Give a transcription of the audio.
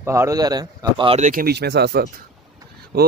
पहाड़ वगैरह हैं, आप पहाड़ देखें बीच में साथ साथ। वो।